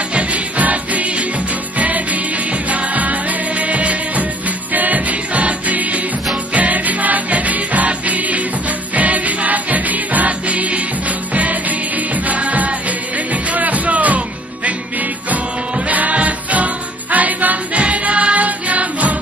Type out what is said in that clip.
Que viva Cristo, que viva Él, que viva Cristo, que viva, que viva Cristo, que viva, que viva Cristo, que viva Él. En mi corazón hay banderas de amor.